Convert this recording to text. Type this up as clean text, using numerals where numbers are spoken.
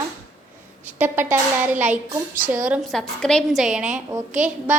ഇഷ്ടപ്പെട്ട എല്ലാവരും ലൈക്കും ഷെയറും സബ്സ്ക്രൈബും ചെയ്യണേ. Okay, bye.